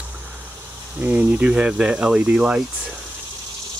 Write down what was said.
And you do have the LED lights.